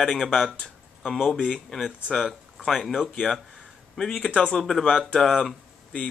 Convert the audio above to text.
Chatting about Amobee and its client Nokia. Maybe you could tell us a little bit about the